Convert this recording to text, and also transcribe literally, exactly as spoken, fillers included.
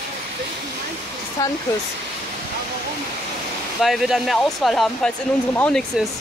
Das Tankes. Weil wir dann mehr Auswahl haben, falls in unserem auch nichts ist.